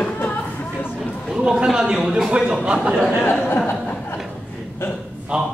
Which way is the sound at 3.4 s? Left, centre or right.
Left.